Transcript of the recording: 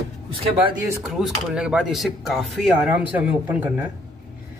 उसके बाद ये स्क्रूज खोलने के बाद इसे काफ़ी आराम से हमें ओपन करना है।